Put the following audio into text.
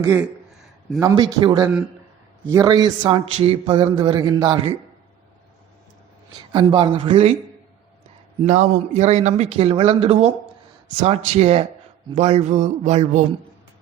அங்கு நம்பிக்கையுடன் இறை சாட்சி பகிர்ந்து வருகின்றார்கள். அன்பார்ந்தவர்களே, நாமும் இறை நம்பிக்கையில் வளர்ந்திடுவோம், சாட்சிய வாழ்வு வாழ்வோம்.